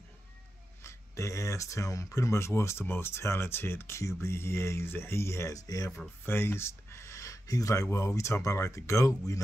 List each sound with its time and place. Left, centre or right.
0.8 s speech: left
5.6 s speech: left
6.2 s speech: left